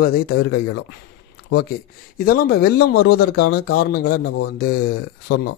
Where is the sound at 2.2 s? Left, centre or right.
Left.